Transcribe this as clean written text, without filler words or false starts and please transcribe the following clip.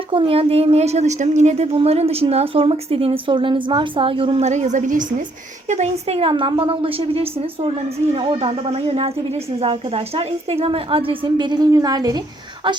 Konuya değinmeye çalıştım. Yine de bunların dışında sormak istediğiniz sorularınız varsa yorumlara yazabilirsiniz. Ya da Instagram'dan bana ulaşabilirsiniz. Sorularınızı yine oradan da bana yöneltebilirsiniz arkadaşlar. Instagram adresim Beril'in Hünerleri.